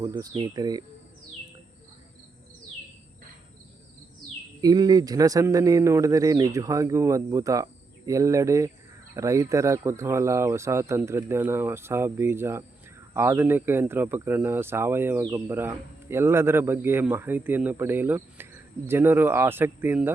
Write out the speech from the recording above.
ಸ್ನೇಹಿತರೆ. ಇಲ್ಲಿ ಜನಸಂದಣಿ ನೋಡಿದರೆ ನಿಜವಾಗಿಯೂ ಅದ್ಭುತ. ಎಲ್ಲೆಡೆ ರೈತರ ಕುತೂಹಲ, ಹೊಸ ತಂತ್ರಜ್ಞಾನ, ಹೊಸ ಬೀಜ, ಆಧುನಿಕ ಯಂತ್ರೋಪಕರಣ, ಸಾವಯವ ಗೊಬ್ಬರ ಎಲ್ಲದರ ಬಗ್ಗೆ ಮಾಹಿತಿಯನ್ನು ಪಡೆಯಲು ಜನರು ಆಸಕ್ತಿಯಿಂದ.